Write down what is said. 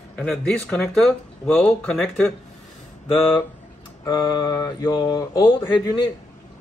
And then this connector will connect the your old head unit.